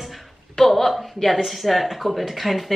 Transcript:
But yeah, this is a cupboard kind of thing.